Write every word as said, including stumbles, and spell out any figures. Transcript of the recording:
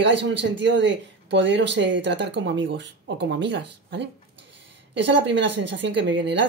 Llegáis a un sentido de poderos eh, tratar como amigos o como amigas, ¿vale? Esa es la primera sensación que me viene. La